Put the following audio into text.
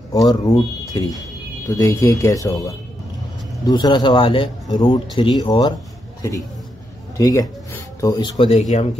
और √3। तो देखिए कैसे होगा। दूसरा सवाल है √3 और 3, ठीक है। तो इसको देखिए हम।